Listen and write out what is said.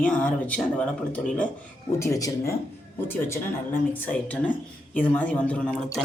ஆற வச்சு அந்த வாழைப்பழத்தொலியில் ஊற்றி வச்சுருங்க. ஊற்றி வச்சோன்னா நல்லா மிக்ஸ் ஆகிட்டோன்னு இது மாதிரி வந்துடும் நம்மளுக்கு.